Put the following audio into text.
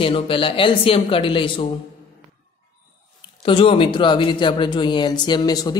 એનો પહેલાં એલસીએમ કાઢી લઈશું. તો જુઓ મિત્રો, આવી રીતે આપણે જો અહીંયા એલસીએમ મેં શોધી.